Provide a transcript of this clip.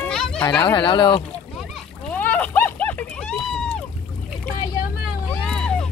ถ่ายแล้วถ่ายแล้วเร็ว ปลาเยอะมากเลยอะ